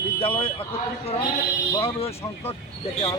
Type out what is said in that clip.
বিদ্যালয় একত্রীকরণ ভয়াবহ সংকট ডেকে।